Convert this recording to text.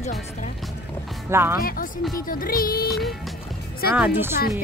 Giostra? Là? Perché ho sentito drin. Sai Ah, dici.